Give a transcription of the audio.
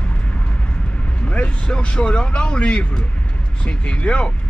Mesmo ser um chorão dá um livro. Você entendeu?